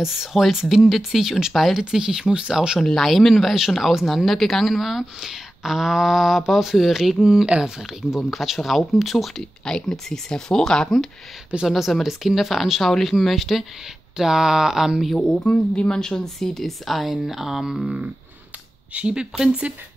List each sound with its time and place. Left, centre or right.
0.0 s a woman's voice: centre
1.9 s speech: centre
3.0 s a woman's voice: centre
8.2 s a woman's voice: centre
9.7 s speech: centre
11.6 s a woman's voice: centre
15.3 s a woman's voice: left; by 17.9 s centre
19.1 s speech: centre